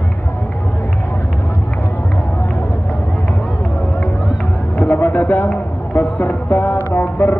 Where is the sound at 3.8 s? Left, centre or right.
Left.